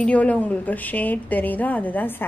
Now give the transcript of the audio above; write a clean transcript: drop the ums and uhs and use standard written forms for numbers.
வீடியோவில் உங்களுக்கு ஷேட் தெரியுதோ அதுதான்.